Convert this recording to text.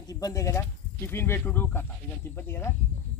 ఇబ్బందే కదా, టిఫిన్ పెట్టుడు కథ ఇదంత ఇబ్బంది కదా.